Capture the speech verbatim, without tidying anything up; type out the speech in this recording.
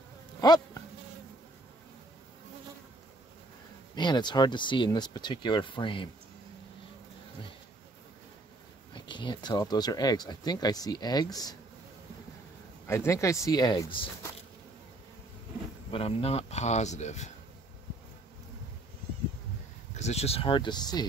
Up! Man, it's hard to see in this particular frame. I can't tell if those are eggs. I think I see eggs. I think I see eggs. But I'm not positive, 'cause it's just hard to see.